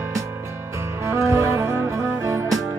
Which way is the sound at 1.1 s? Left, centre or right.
Right.